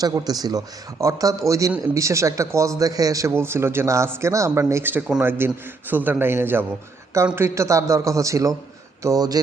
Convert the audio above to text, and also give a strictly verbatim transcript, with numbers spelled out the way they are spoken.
করতেছিল। অর্থাৎ ওই দিন বিশেষ একটা কজ দেখে এসে বলছিল যে না, আজকে না, আমরা নেক্সটে কোনো একদিন সুলতান ডাইনে যাব, কারণ ট্রিটটা তার দেওয়ার কথা ছিল। তো যে।